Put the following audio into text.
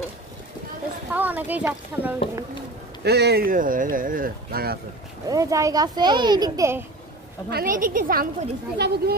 তাও অনেকেই যাচ্ছে, আমরা জায়গা আছে। এই দিক দিয়ে আমি এই দিক দিয়ে জাম করি।